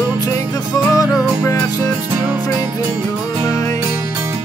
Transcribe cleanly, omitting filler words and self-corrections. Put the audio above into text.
Take the photographs and still frames in your mind.